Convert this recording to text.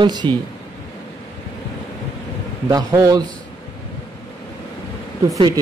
See the holes to fit.